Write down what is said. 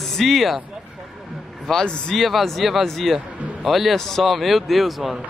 Vazia, vazia, vazia. Olha só, meu Deus, mano.